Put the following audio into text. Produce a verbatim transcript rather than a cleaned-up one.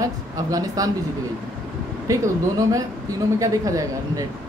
Match Afghanistan भी जीत गई थी, ठीक है। तो दोनों में, तीनों में क्या देखा जाएगा, रन रेट।